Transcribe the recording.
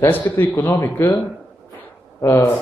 Китайската икономика.